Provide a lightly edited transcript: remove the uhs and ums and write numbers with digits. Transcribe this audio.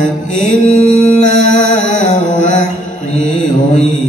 إلا وحي.